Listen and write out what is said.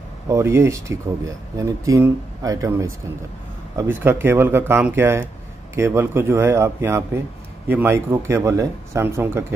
और ये स्टिक हो गया, यानी 3 आइटम है इसके अंदर। अब इसका केबल का काम क्या है, केबल को जो है आप यहाँ पे, ये माइक्रो केबल है, सैमसंग का।